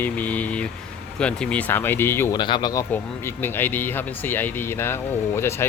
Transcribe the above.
มีเพื่อนที่มี 3 ID อยู่นะครับ แล้วก็ผมอีก 1 ID ครับเป็น 4 ID นะ โอ้โห จะใช้